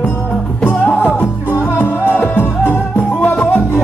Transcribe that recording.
O amor que